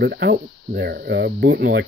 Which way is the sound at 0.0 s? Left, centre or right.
Right.